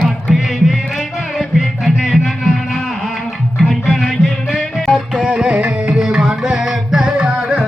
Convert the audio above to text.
தேரேறி.